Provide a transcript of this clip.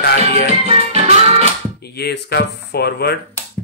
हटा दिया है। ये इसका फॉरवर्ड।